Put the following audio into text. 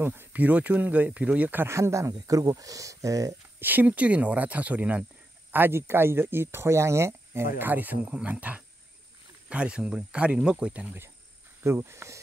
그럼 비료 준 거, 비료 역할을 한다는 거예요. 그리고 심줄이 노랗다 소리는 아직까지도 이 토양에 가리 성분 많다. 가리 성분, 가리를 먹고 있다는 거죠. 그리고